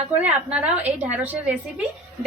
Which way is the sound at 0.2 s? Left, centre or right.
Centre.